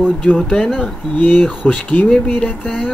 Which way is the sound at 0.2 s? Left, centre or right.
Centre.